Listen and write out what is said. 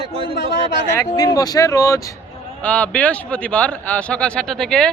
একদিন বসে রোজ বৃহস্পতিবার সকাল 7টা থেকে।